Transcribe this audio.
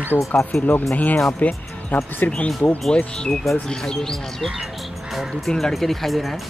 तो काफ़ी लोग नहीं हैं यहाँ पे। यहाँ पे सिर्फ हम दो बॉयज़ दो गर्ल्स दिखाई दे रहे हैं यहाँ पे, और दो तीन लड़के दिखाई दे रहे हैं।